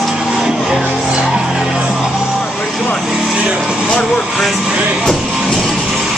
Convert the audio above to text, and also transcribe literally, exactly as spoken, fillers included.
Hard work, Chris.